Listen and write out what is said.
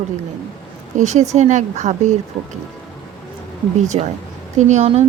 করিলেন, এসেছেন এক ভাবের ফকির। বিজয়। তিনি অনন্ত।